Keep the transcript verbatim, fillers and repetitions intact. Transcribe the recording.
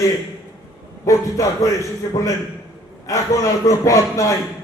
বক্তৃতা করে শেষে বললেন, এখন আর কোনো পথ নাই।